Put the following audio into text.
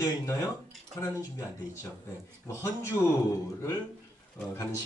되어 있나요? 하나는 준비 안 돼 있죠. 네. 그럼 헌주를 가는.